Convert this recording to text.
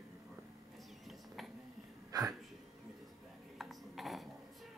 Hi.